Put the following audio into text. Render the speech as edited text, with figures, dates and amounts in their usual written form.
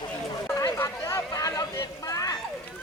ขายบัตรเด้อปลาเราเด็ดมาก